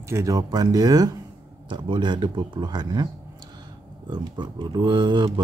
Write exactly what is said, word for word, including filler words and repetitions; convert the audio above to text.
Okey, jawapan dia tak boleh ada perpuluhan ya. empat puluh dua.